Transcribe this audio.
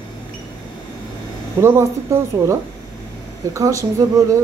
Buna bastıktan sonra karşımıza böyle.